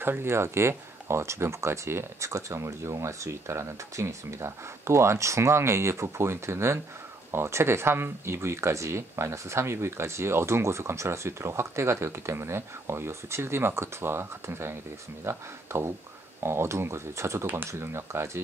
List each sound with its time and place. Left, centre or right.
0.0 s speech: right